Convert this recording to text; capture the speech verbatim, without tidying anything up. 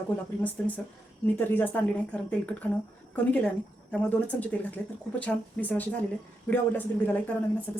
कोल्हापुरी मस्त मिसळ. मी तरी जास्त आणली नाही, कारण तेलकट खाणं कमी केलं आम्ही, त्यामुळे दोनच चमचे तेल घातले. तर खूपच छान मिसळ अशी झालेली आहे. व्हिडिओ आवडला असेल तर व्हिडिओला लाईक करा, नवीन असेल तर.